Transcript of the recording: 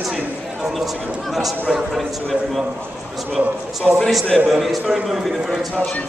City of Nottingham, and that's a great credit to everyone as well. So I'll finish there, Bernie. It's very moving and very touching.